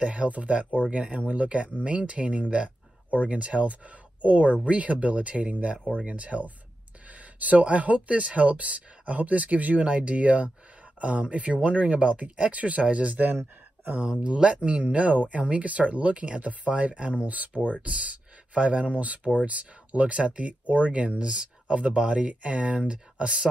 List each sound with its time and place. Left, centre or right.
0.0 s speech: right
14.2 s speech: right